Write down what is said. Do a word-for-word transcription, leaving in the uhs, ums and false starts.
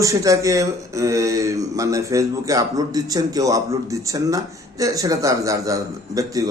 সেটাকে মানে ফেসবুকে আপলোড দিচ্ছেন, কেউ আপলোড দিচ্ছেন না, যে সেটা তার যার যার ব্যক্তিগত।